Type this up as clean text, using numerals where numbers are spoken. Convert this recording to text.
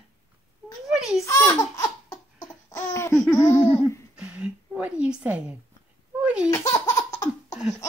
What are you saying? What are you saying? What are you saying?